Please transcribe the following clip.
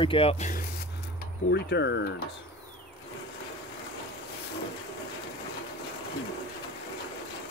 Crank out 40 turns. 1, 2,